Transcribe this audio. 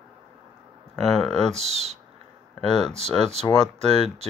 It's what they do.